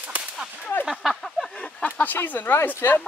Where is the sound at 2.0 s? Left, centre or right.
Left.